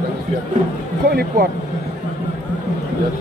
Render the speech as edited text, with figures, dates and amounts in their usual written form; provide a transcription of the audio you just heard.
Koni Puɔt.